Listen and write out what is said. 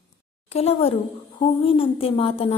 ಕೆಲವರು ಹೂವಿನಂತೆ.